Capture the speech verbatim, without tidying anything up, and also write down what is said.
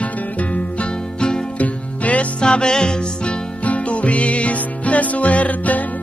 Esa vez tuviste suerte.